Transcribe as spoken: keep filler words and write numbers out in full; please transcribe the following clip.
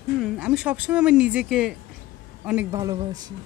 হুম, আমি সবসময় আমার নিজেকে অনেক ভালোবাসি।